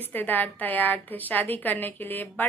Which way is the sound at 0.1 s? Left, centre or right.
Left.